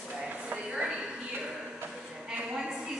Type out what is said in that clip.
Way, so that you're already here. And once he's